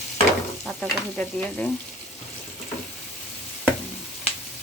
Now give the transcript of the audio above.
পাতাকপিটা দিয়ে দিই।